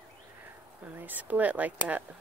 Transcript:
When they split like that,